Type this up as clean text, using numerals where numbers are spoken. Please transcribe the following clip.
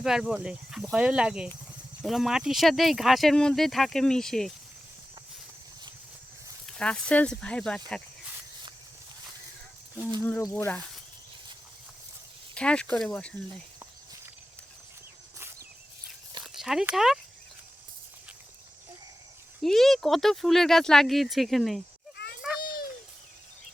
এবার বলে ভয়ও লাগে, ওগুলো মাটির সাথে এই ঘাসের মধ্যে থাকে মিশে। রাসেলস ভাইপার থাকে। পনেরো বোড়া খ্যাস করে বসান দেয়। শাড়ি ছাড়। ই কত ফুলের গাছ লাগিয়েছে এখানে।